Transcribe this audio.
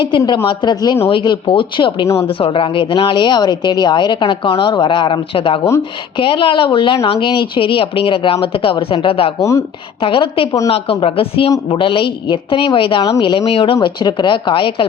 தின்ற மாத்திரத்திலே நோய்கள் போச்சு அப்படின்னு வந்து சொல்கிறாங்க. இதனாலேயே அவரை தேடி ஆயிரக்கணக்கானோர் வர ஆரம்பித்ததாகவும், கேரளாவில் உள்ள நாங்கேனிச்சேரி அப்படிங்கிற கிராமத்துக்கு அவர் சென்றதாகவும், தகரத்தை பொன்னாக்கும் ரகசியம் உடலை எத்தனை வயதானும் இளமையோடும் வச்சிருக்கிற காயக்கல்.